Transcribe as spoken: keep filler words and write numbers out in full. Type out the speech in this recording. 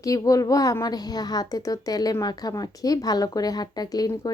কি বলবো, আমার হাতে তো তেলে মাখামাখি, ভালো করে হাতটা ক্লিন করে।